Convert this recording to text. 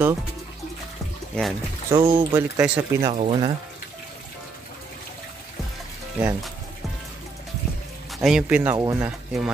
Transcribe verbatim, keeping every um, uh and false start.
Yan. So, balik tayo sa pinakauna. Yan. Ayun yung pinakauna. Yung